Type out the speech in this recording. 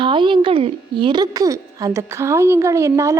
காயங்கள் இருக்கு. அந்த காயங்களை என்னால்